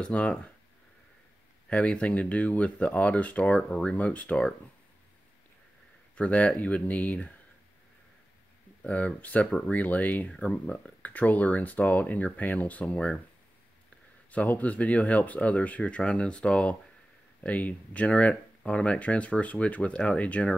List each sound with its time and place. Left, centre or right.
0.0 s speech: centre
1.7 s speech: centre
6.1 s speech: centre
8.8 s speech: centre
14.3 s speech: centre